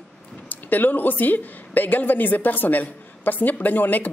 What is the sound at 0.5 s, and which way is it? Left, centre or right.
A man's voice, left.